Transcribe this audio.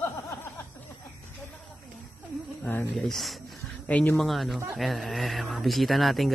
Ayan guys. Ayan yung mga ano, ayan, mga bisita natin.